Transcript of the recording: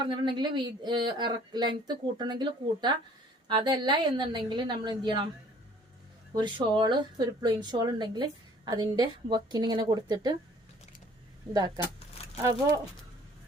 പറഞ്ഞിട്ടുണ്ടെങ്കിൽ ലെങ്ത് കൂട്ടണമെങ്കിൽ കൂട്ടാം, അതല്ല എന്നുണ്ടെങ്കിൽ നമ്മൾ എന്ത് ചെയ്യണം, ഒരു ഷോള്, ഒരു പ്ലെയിൻ ഷോൾ ഉണ്ടെങ്കിൽ അതിന്റെ വക്കിനിങ്ങനെ കൊടുത്തിട്ട് ഇതാക്കാം. അപ്പോൾ.